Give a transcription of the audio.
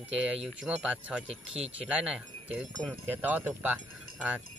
Ces yus tsis muaj pas txhos ces khi tsis laib na, ces wb kuj mus txiav tau ob tug pas.